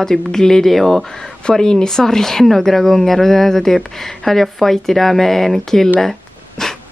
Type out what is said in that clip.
Typ glidit och farit in i sargen några gånger och sen så typ hade jag fightit där med en kille.